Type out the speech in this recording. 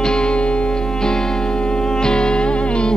(no speech)